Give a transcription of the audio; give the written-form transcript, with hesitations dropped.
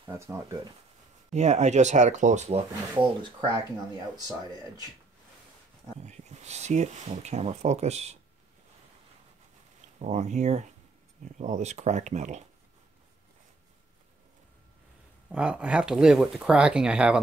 That's not good. Yeah, I just had a close look and the fold is cracking on the outside edge. If you can see it, will the camera focus? Along here, there's all this cracked metal. Well, I have to live with the cracking I have on